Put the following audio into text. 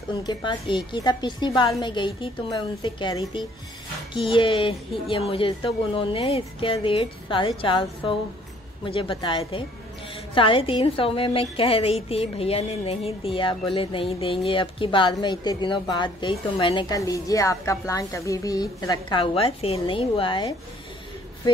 उनके पास एक ही था। पिछली बार मैं गई थी तो मैं उनसे कह रही थी कि ये मुझे, तो उन्होंने इसके रेट 450 मुझे बताए थे। 350 में मैं कह रही थी, भैया ने नहीं दिया, बोले नहीं देंगे। अब की बार मैं इतने दिनों बाद गई तो मैंने कहा लीजिए आपका प्लांट अभी भी रखा हुआ है, सेल नहीं हुआ है।